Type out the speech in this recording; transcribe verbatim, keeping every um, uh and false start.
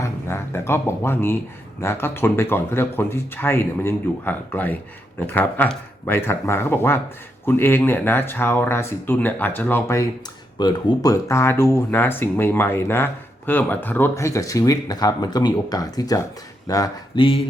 างนะแต่ก็บอกว่างี้นะก็ทนไปก่อนเขาเรียกคนที่ใช่เนี่ยมันยังอยู่ห่างไกลนะครับอ่ะใบถัดมาเขาบอกว่าคุณเองเนี่ยนะชาวราศีตุลเนี่ยอาจจะลองไปเปิดหูเปิดตาดูนะสิ่งใหม่ๆนะเพิ่มอรรถรสให้กับชีวิตนะครับ มันก็มีโอกาสที่จะนะรี